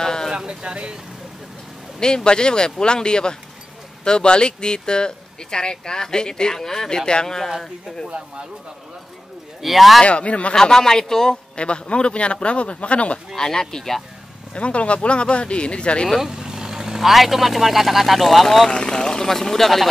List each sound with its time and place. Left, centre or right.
0.0 s sheep: left
0.5 s a sound: right
2.0 s speech: left
9.6 s speech: centre
10.0 s speech: left
10.5 s speech: left
11.5 s speech: left
13.4 s speech: centre
14.5 s speech: left
16.2 s speech: centre
18.7 s speech: left; by 19.9 s centre